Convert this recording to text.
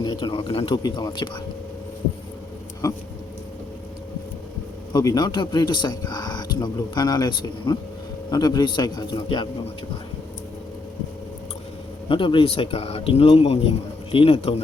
နဲ့ကျွန်တော်ဂဏန်းထုတ်ပြီးတော့မှာဖြစ်ပါတယ်ဟုတ်ဟုတ်ပြီနောက်ထပ် break side ကကျွန်တော်ဘယ်လိုဖမ်းထားလဲဆိုရင်နော်နောက်ထပ် break side ကကျွန်တော်ပြပြီးတော့မှာဖြစ်ပါတယ်နောက်ထပ် break side ကဒီနှစ်လုံးပေါင်းခြင်းမှာ4နဲ့3။